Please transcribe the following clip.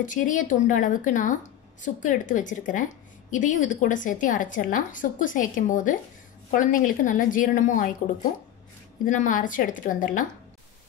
சிறிய துண்டு அளவுக்கு நான் சுக்கு எடுத்து வச்சுருக்கிறேன். இதையும் இது கூட சேர்த்து அரைச்சிடலாம். சுக்கு சேர்க்கும் போது குழந்தைங்களுக்கு நல்லா ஜீரணமும் ஆகி கொடுக்கும். இது நம்ம அரைச்சி எடுத்துகிட்டு வந்துடலாம்.